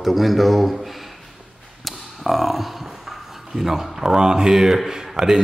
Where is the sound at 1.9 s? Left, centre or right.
Centre.